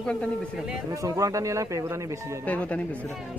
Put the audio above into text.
Sungkurang tani besi dak. Sungkurang tani lang Pegu tani besi dak. Pegu tani besi dak.